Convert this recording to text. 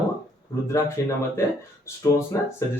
ರುದ್ರಾಕ್ಷಿನ ಮತ್ತೆ ಸ್ಟೋನ್ಸ್ನ ಸಜೆಸ್ಟ್.